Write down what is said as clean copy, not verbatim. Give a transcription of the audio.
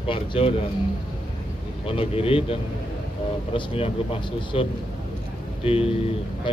Sukoharjo dan Wonogiri dan peresmian rumah susun di.